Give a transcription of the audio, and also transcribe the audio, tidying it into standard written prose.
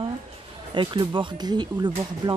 Avec le bord gris ou le bord blanc.